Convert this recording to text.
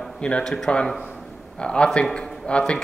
You know, to try and I think.